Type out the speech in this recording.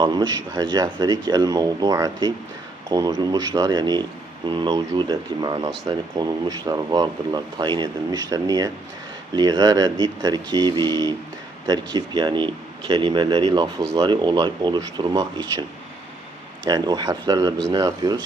Almış hece harfleri ki el mevduati konulmuşlar, yani mevcudeti manasında, yani konulmuşlar, vardırlar, tayin edilmişler. Niye? Li garedi terkibi, terkip yani kelimeleri, lafızları oluşturmak için. Yani o harflerle biz ne yapıyoruz?